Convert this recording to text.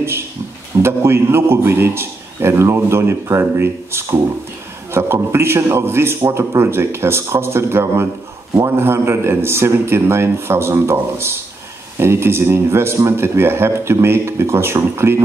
Dakuinuku Village, and Londoni Primary School. The completion of this water project has costed government $179,000. And it is an investment that we are happy to make because from clean